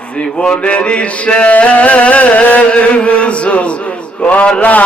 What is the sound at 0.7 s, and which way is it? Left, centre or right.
Music, left.